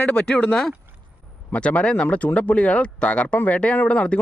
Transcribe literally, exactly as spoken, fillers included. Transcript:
പറ്റി ഇവിടുന്ന്. മച്ചന്മാരെ, നമ്മുടെ ചൂണ്ടപ്പുലികൾ തകർപ്പൻ വേട്ടയാണ് ഇവിടെ നടത്തി.